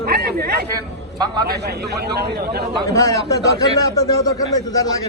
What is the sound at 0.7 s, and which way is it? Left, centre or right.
Speech, centre.